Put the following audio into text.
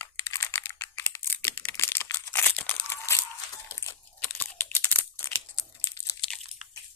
(no speech)